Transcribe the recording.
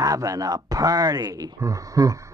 Having a party.